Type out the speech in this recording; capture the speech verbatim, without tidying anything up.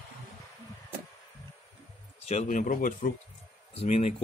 Сейчас будем пробовать фрукт змеиный.